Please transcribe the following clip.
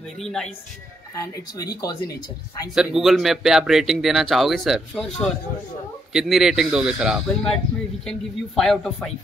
Very nice and it's very cozy nature. Thank sir, Google map पे आप rating देना चाहोगे sir? Sure. कितनी रेटिंग दोगे सर आप? गूगल मैप में we can give you 5 out of 5.